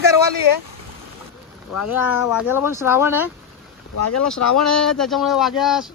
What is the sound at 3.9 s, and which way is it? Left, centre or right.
Speech, left.